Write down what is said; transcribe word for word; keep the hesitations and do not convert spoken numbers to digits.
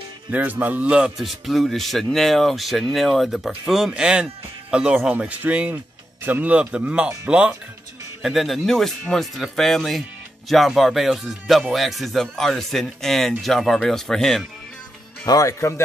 There's my love to Bleu de Chanel, Chanel the Perfume, and Allure Homme Extreme. Some love to Mont Blanc. And then the newest ones to the family, John Varvatos' Double X's of Artisan and John Varvatos for him. All right, come down.